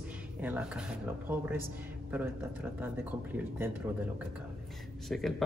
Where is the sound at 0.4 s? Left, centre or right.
Centre.